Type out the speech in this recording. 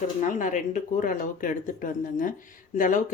இருக்கிறதுனால நான் 2 கூறு அளவுக்கு எடுத்துகிட்டு வந்தேங்க. இந்த அளவுக்கு.